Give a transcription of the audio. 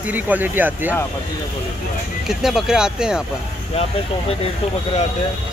तीरी quality आती है। हाँ, पतीरा क्वालिटी। कितने बकरे आते हैं यहाँ पर? यहाँ पे 100 से 150 बकरे आते हैं।